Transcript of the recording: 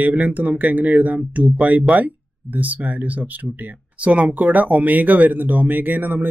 Wave length നമുക്ക് എങ്ങനെ എഴുതാം? 2 pi by this value substitute ചെയ്യാം. സോ നമുക്കിവിടെ ഒമേഗ വരുന്നുണ്ട്. ഒമേഗേനെ നമ്മൾ